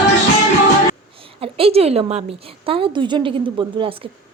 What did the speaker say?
আর এই যে হইলো মামি, তারা দুইজনকে কিন্তু বন্ধুরা আজকে।